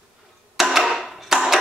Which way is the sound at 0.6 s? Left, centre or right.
Centre.